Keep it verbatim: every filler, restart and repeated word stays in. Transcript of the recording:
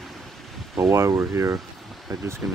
But while we're here, I'm just gonna